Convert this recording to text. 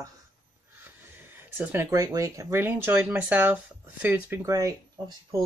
So it's been a great week. I've really enjoyed myself. The food's been great. Obviously, Paul.